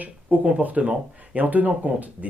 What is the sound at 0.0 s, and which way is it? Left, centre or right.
Speech, right.